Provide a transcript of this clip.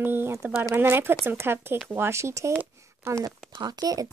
Me at the bottom. And then I put some cupcake washi tape on the pocket.